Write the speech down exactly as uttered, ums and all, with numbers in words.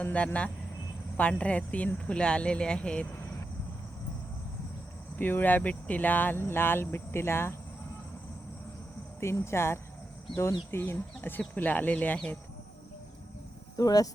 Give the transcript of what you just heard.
करवंदांना पांढऱ्या तीन फुलं आलेले आहेत. पिवळ्या बिट्टीला, लाल बिट्टीला तीन चार, दोन तीन असे फुलं आलेले आहेत. तुळस.